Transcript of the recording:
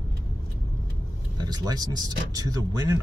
That is licensed to the Wynn and